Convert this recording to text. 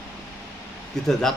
तिथं जात.